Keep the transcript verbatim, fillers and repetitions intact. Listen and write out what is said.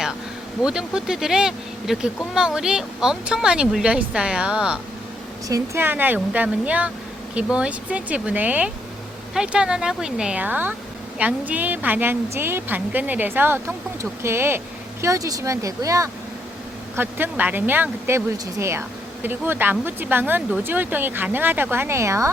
모든 포트들에 이렇게 꽃망울이 엄청 많이 물려 있어요. 젠티아나 용담은요, 기본 십 센티미터 분에 팔천 원 하고 있네요. 양지, 반양지, 반그늘에서 통풍 좋게 키워주시면 되고요. 겉흙 마르면 그때 물 주세요. 그리고 남부지방은 노지 활동이 가능하다고 하네요.